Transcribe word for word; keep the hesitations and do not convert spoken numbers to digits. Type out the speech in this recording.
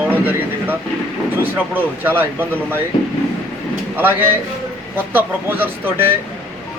రావడం జరిగింది. ఇక్కడ చూసినప్పుడు చాలా ఇబ్బందులు ఉన్నాయి. అలాగే కొత్త ప్రపోజల్స్ తోటే.